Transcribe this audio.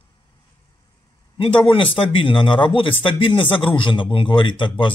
Ну, довольно стабильно она работает, стабильно загружена, будем говорить так, база.